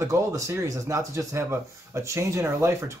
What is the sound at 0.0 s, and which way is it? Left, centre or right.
Speech, right.